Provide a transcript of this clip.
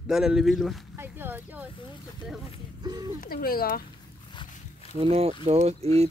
Dale, Vilma. Ay, yo hace mucho te voy a hacer. Te juego. 1, 2 y